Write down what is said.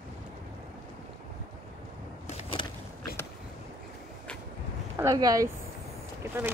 Halo guys, kita lagi.